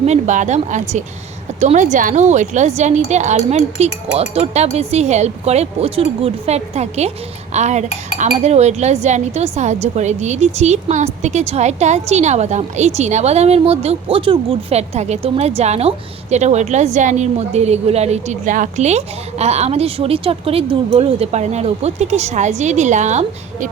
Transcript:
বাদাম আছে। তোমরা জানো ওয়েট লস জার্নিতে আলমন্ডটি কতটা বেশি হেল্প করে, প্রচুর গুড ফ্যাট থাকে আর আমাদের ওয়েট লস জার্নিতেও সাহায্য করে। দিয়ে দিচ্ছি 5 থেকে 6টা বাদাম। এই বাদামের মধ্যেও প্রচুর গুড ফ্যাট থাকে। তোমরা জানো যেটা ওয়েট লস জার্নির মধ্যে রেগুলারিটি রাখলে আমাদের শরীর চট করে দুর্বল হতে পারে না। আর ওপর থেকে সাজিয়ে দিলাম।